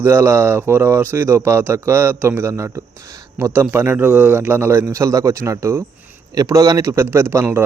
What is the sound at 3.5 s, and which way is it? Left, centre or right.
Speech, right.